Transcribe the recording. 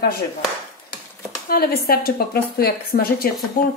Warzywo. Ale wystarczy po prostu, jak smażycie cebulkę,